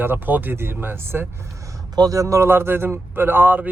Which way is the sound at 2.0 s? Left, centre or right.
Right.